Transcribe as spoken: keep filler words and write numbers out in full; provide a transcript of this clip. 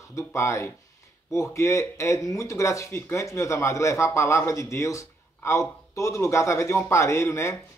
Do Pai. Porque é muito gratificante, meus amados, levar a palavra de Deus a todo lugar através de um aparelho, né?